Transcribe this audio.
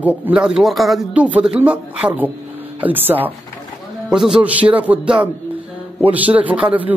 ملي هذيك الورقة غادي تذوب في هذاك الماء حرقوا هذيك الساعة. ولا تنسوا الاشتراك والدعم والاشتراك في القناة في.